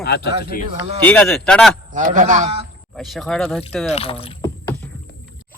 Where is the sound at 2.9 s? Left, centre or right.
Centre.